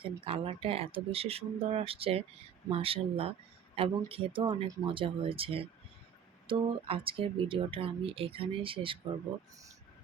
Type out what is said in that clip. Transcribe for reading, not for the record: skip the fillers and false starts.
কালারটা এত বেশি সুন্দর আসছে মাশাআল্লাহ, এবং খেতেও অনেক মজা হয়েছে। তো আজকের ভিডিওটা আমি এখানেই শেষ করব।